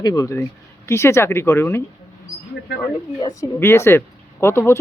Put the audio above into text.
কি বলতে দিন, কিসে চাকরি করে উনি? উনি বিএসএফ। কত বছর?